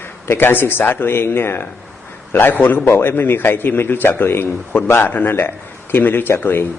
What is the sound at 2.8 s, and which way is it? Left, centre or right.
A man's voice, left.